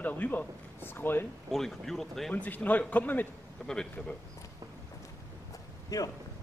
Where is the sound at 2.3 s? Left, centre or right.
Centre.